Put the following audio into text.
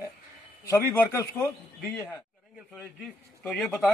सभी वर्कर्स को दिए हैं। करेंगे सुरेश जी, तो ये बता।